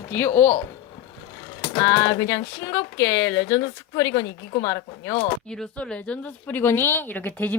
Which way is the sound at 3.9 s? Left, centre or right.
Left.